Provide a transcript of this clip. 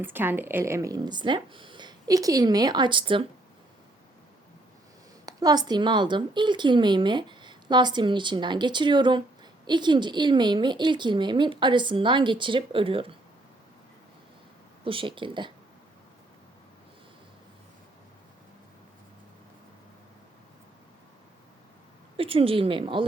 Kendi el emeğinizle. İki ilmeği açtım. Lastiğimi aldım. İlk ilmeğimi lastiğimin içinden geçiriyorum. İkinci ilmeğimi ilk ilmeğimin arasından geçirip örüyorum. Bu şekilde. Üçüncü ilmeğimi alıyorum.